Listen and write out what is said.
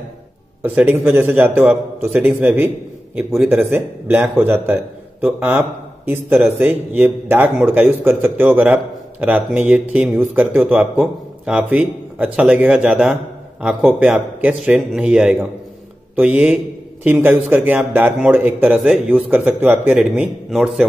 और सेटिंग्स में जैसे जाते हो आप तो सेटिंग्स में भी ये पूरी तरह से ब्लैक हो जाता है। तो आप इस तरह से ये डार्क मोड का यूज़ कर सकते हो। अगर आप रात में ये थीम यूज़ करते हो तो आपको काफ़ी अच्छा लगेगा, ज़्यादा आंखों पे आपके स्ट्रेन नहीं आएगा। तो ये थीम का यूज़ करके आप डार्क मोड एक तरह से यूज़ कर सकते हो आपके Redmi Note 7।